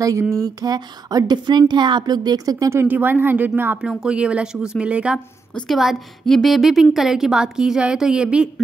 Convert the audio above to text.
Unique है और different है। आप लोग देख सकते हैं 2100 में आप लोगों को ये वाला शूज़ मिलेगा। उसके बाद ये baby pink colour की बात की जाए तो ये भी।